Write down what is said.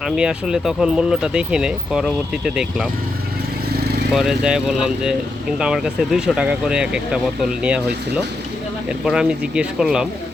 আমি আসলে তখন মূল্যটা দেখি নাই, পরবর্তীতে দেখলাম। পরে যাই বললাম যে, কিন্তু আমার কাছে 200 টাকা করে এক একটা বোতল নেওয়া হয়েছিল। এরপর আমি জিজ্ঞেস করলাম।